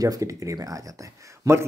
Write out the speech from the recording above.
Category में आ जाता है। मतलब।